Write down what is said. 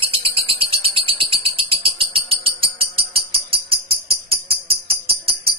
(no speech)